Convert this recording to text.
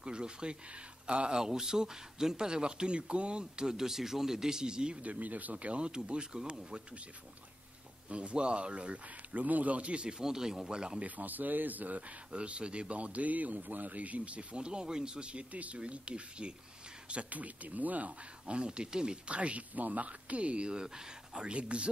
Que je ferai à Rousseau, de ne pas avoir tenu compte de ces journées décisives de 1940 où brusquement on voit tout s'effondrer. On voit le monde entier s'effondrer, on voit l'armée française se débander, on voit un régime s'effondrer, on voit une société se liquéfier. Ça, tous les témoins en ont été mais tragiquement marqués. L'exode.